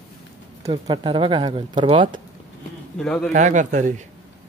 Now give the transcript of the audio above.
तोर पार्टनरवा कहाँ गइल? पर्वत का करता रे?